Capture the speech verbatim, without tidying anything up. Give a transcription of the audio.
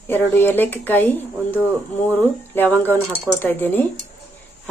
ಎರಡು ಏಲಕ್ಕಿಕಾಯಿ, ಒಂದು ಮೂರು ಲವಂಗವನ್ನು ಹಾಕ್ಕೊಳ್ತಾ ಇದ್ದೀನಿ.